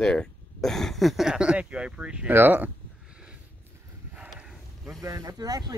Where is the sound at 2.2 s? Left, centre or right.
Right.